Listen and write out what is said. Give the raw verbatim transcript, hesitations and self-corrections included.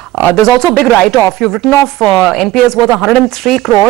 Uh, there's also a big write-off. You've written off uh, N P As worth one hundred three crores.